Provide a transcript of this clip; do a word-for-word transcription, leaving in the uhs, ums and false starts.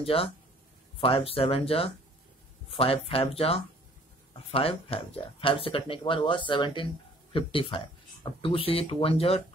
जा, five seven जा, five five जा, फाइव फाइव जा। फाइव से कटने के बाद हुआ seventeen fifty five. अब टू से टू वन जा।